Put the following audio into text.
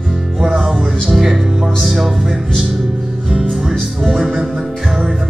what I was getting myself into, for it's the women that carry the